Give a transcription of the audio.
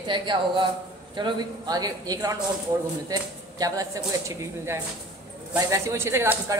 देखते हैं क्या होगा। चलो अभी आगे एक राउंड और घूम लेते हैं, क्या पता इससे कोई अच्छी डील मिल जाए। भाई वैसे वही 6 लाख।